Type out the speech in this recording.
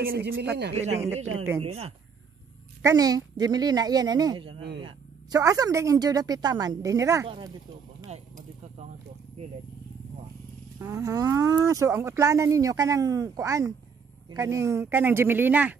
Jimilina. Living in the Philippines. Kani, Jimilina iyan ani. So asam ding injo dapit taman dinira. Ah, so ang utlanan ninyo kanang kuan. Kanang Jimilina.